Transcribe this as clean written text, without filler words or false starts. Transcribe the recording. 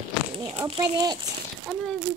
Let me open it. And we